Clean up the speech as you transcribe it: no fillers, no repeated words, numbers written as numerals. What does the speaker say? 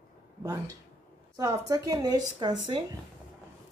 Band. So I've taken it, you can see.